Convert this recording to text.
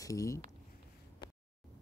T.